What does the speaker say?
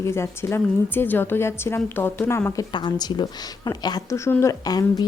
যাচ্ছিলাম, নিচে যত যাচ্ছিলাম তত না আমাকে টানছিল, কারণ এত সুন্দর।